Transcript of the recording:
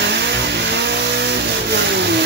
(no speech)